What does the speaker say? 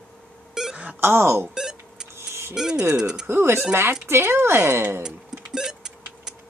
Oh, shoot. Who is Matt Dillon?